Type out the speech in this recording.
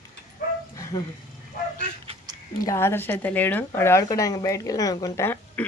ఇంకా ఆదర్శ అయితే లేడు, వాడు ఆడుకోవడానికి బయటకు వెళ్ళాడు అనుకుంటా.